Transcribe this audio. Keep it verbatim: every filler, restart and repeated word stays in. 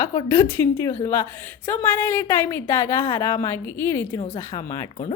ಕೊಟ್ಟು ತಿಂತೀವಲ್ವ. ಸೊ ಮನೇಲಿ ಟೈಮ್ ಇದ್ದಾಗ ಆರಾಮಾಗಿ ಈ ರೀತಿಯೂ ಸಹ ಮಾಡಿಕೊಂಡು.